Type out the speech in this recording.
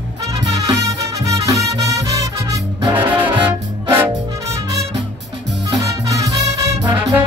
(no speech)